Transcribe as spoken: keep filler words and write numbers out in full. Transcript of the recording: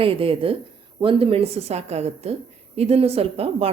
ಇದೆ ಇದು. ಒಂದು ಮೆಣಸು ಸಾಕಾಗುತ್ತೆ. ಇದನ್ನು ಸ್ವಲ್ಪ.